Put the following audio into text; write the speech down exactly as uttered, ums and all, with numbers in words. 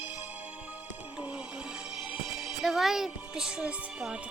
Добре. Давай пішли спати.